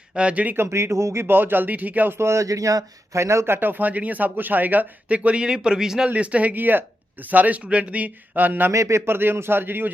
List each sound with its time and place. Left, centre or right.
0.1 s speech: centre
0.5 s speech: right
2.1 s speech: right; by 6.1 s centre
6.1 s speech: centre
8.7 s speech: right
9.1 s speech: right